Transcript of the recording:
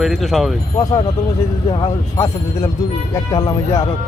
এটাই তো স্বাভাবিক। পয়সা না তোর মধ্যে যদি 5,000 দিলাম, দুই একটা হারলাম, এই যে আরো।